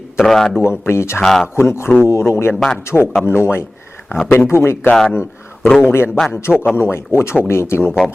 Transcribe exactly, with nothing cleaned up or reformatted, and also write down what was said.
ตราดวงปรีชา คุณครูโรงเรียนบ้านโชคอำนวยอ่าเป็นผู้อำนวยการโรงเรียนบ้านโชคอำนวย โอ้โชคดีจริงๆลุงพร้อม